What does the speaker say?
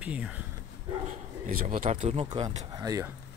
Limpinho. Eles já botaram tudo no canto. Aí, ó.